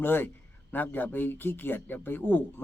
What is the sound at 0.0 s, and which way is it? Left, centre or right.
A man's voice, left.